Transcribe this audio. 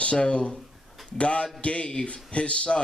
So God gave his son.